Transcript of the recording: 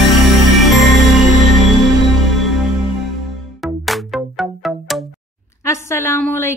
अस्सलामुअलैकुम।